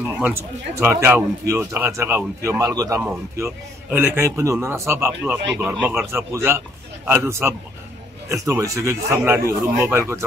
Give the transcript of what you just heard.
मञ्च छ त्यहाँ हुन्थ्यो, जग्गा जग्गा हुन्थ्यो, मालगोदाममा हुन्थ्यो। अहिले कहीँ पनि हुँदैन, सब आफ्नो आफ्नो घरमा गर्छ पूजा। आज सब यस्तो भइसक्यो कि सब नानीहरू मोबाइलको।